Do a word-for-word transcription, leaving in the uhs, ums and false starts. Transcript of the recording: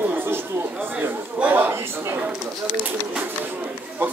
За что сняли?